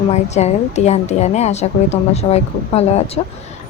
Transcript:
My channel Tiyan তিয়ানে। আশা করি তোমরা সবাই খুব ভালো আছো।